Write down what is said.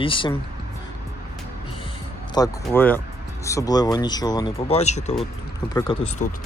8. Так, ви особливо нічого не побачите. От, наприклад, ось тут.